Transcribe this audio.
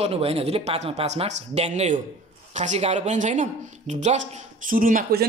गर्नुभयो भने हजुरले 5मा 5 मार्क्स ड्याङ्गै हो, खासै गाह्रो पनि छैन। जस्ट सुरुमा क्वेसन।